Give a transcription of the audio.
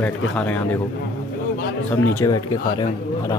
बैठ के खा रहे हैं यहाँ देखो, सब नीचे बैठ के खा रहे हैं आराम।